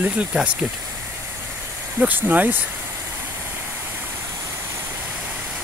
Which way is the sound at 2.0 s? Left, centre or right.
Right.